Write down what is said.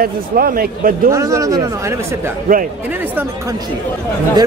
That's Islamic, but those No. I never said that. Right. In an Islamic country, there